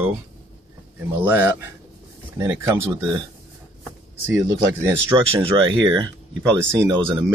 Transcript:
In my lap, and then it comes with the, see, it looks like the instructions right here. You've probably seen those in a